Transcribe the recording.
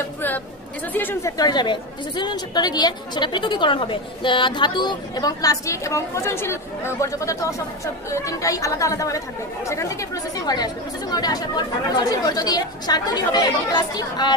Dissociation সেক্টরে যাবে। Dissociation সেক্টরে গিয়ে সেটা পৃথকীকরণ হবে। ধাতু এবং প্লাস্টিক এবং পচনশীল বর্জ্য পদার্থ সব সব তিনটাই আলাদা আলাদাভাবে থাকবে। সেখান থেকে প্রসেসিং ওয়ার্ডে আসবে। প্রসেসিং ওয়ার্ডে আসার পর পচনশীল বর্জ্য দিয়ে সার তৈরি হবে এবং প্লাস্টিক আর।